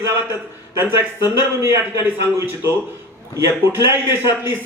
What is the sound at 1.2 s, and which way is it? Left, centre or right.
Speech, left.